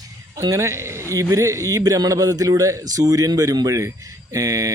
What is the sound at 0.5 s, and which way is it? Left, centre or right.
A man's voice, right.